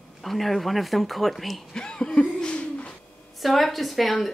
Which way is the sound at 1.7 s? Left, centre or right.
Centre.